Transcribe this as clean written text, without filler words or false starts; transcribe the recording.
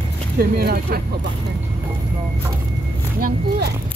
前面那个。两只哎。